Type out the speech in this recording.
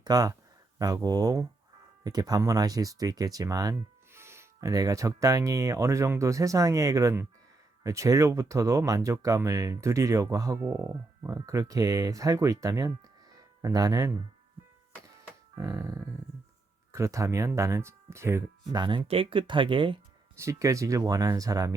라고 이렇게 반문하실 수도 있겠지만 내가 적당히 어느 정도 세상의 그런 죄로부터도 만족감을 누리려고 하고 그렇게 살고 있다면 나는 그렇다면 나는 깨끗하게 씻겨지길 원하는 사람이.